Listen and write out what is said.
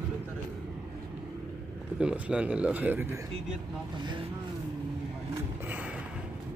कोई मसला नहीं, अल्लाह खैर करे।